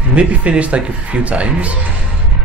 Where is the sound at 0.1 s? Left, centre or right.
Right.